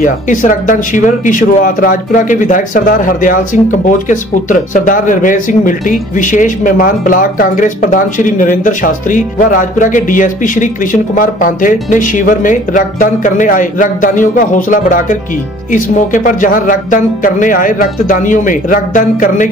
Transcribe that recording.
इस रक्तदान शिविर की शुरुआत राजपुरा के विधायक सरदार हरदयाल सिंह कंबोज के सुपुत्र सरदार निर्भय सिंह मिल्टी, विशेष मेहमान ब्लॉक कांग्रेस प्रधान श्री नरेंद्र शास्त्री व राजपुरा के डीएसपी श्री कृष्ण कुमार पांथे ने शिविर में रक्तदान करने आए रक्तदानियों का हौसला बढ़ाकर की। इस मौके पर जहां रक्तदान करने आए रक्तदानियों में रक्तदान करने।